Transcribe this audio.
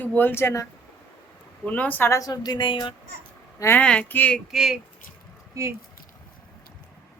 বলছে না, কোনো সাড়া শব্দি নেই ওর। হ্যাঁ, কি কি কি?